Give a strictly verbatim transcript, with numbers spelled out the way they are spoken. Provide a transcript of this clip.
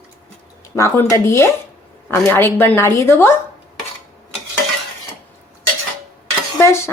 মাখনটা দিয়ে আমি আরেকবার নাড়িয়ে দেবো। ব্যাস।